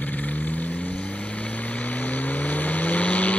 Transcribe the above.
(no speech)